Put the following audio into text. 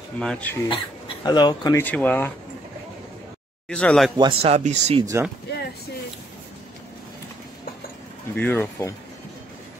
Machi. Hello, konnichiwa. These are like wasabi seeds, huh? Yeah, seeds. Beautiful.